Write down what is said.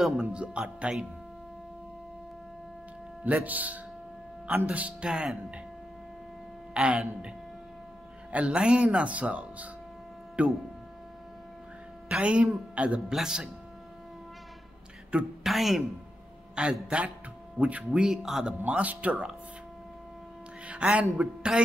Determines our time. Let's understand and align ourselves to time as a blessing, to time as that which we are the master of. And with time,